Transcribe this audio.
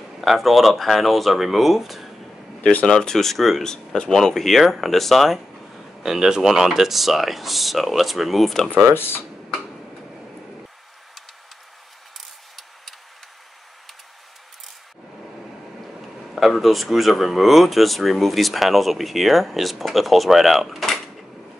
After all the panels are removed, there's another two screws. There's one over here on this side, and there's one on this side. So let's remove them first. After those screws are removed, just remove these panels over here. It pulls right out.